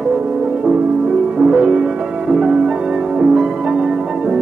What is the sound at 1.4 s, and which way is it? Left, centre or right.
Music, centre.